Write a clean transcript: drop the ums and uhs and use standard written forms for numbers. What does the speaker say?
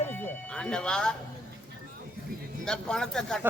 ஆண்டவா, இந்த பணத்தை கட்ட.